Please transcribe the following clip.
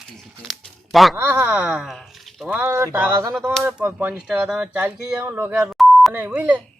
হ্যাঁ, তোমার টাকা জানো, তোমার 50 টাকা দামের চাল খেয়ে এখন লোকে আর নেই, বুঝলে?